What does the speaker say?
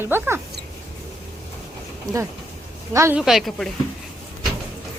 बघा, धर, घाल काय कपडे.